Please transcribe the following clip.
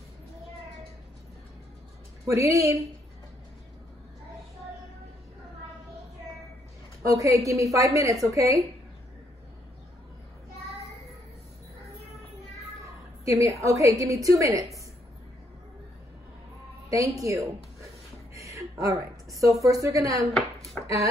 What do you need? Okay, give me 5 minutes, okay? Give me 2 minutes. Thank you. All right, so first we're gonna add